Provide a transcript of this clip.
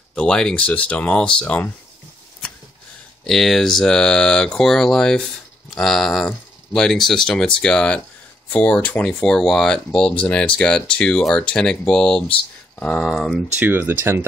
The lighting system also is a Coralife lighting system. It's got 4 24-watt bulbs in it. It's got 2 Artenic bulbs, 2 of the 10,000